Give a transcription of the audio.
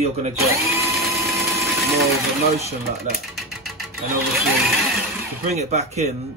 You're going to get more of a motion like that. And obviously, to bring it back in,